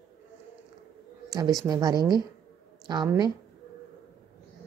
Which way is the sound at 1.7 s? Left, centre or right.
Centre.